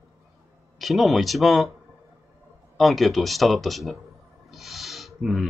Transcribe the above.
昨日も一番アンケート下だったしね。うん。